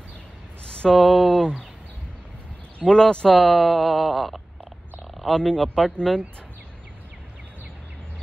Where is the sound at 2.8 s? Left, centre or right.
Centre.